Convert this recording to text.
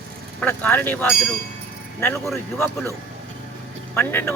మన కాలనీ వాసులు నలుగురు యువకులు 12.